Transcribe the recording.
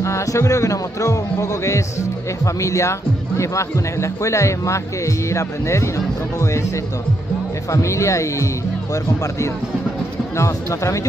Yo creo que nos mostró un poco que es familia, es más que la escuela es más que ir a aprender y nos mostró un poco que es esto, es familia y poder compartir. Nos transmitió.